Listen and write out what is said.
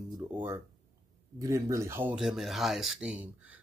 Or you didn't really hold him in high esteem.